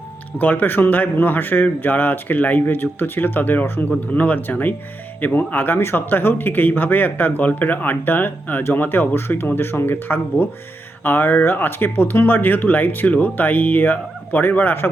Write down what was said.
গল্পের সন্ধ্যায় বুনো হাঁসের যারা আজকে লাইভে যুক্ত ছিল তাদের অসংখ্য ধন্যবাদ জানাই এবং আগামী সপ্তাহেও ঠিক এইভাবে একটা গল্পের আড্ডা জমাতে অবশ্যই তোমাদের সঙ্গে থাকবো। আর আজকে প্রথমবার যেহেতু লাইভ ছিল, তাই পরের বার আশা।